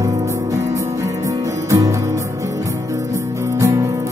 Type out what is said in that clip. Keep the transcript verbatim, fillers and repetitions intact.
(no speech)